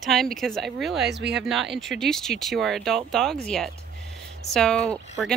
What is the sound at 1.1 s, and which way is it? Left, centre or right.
Speech, right.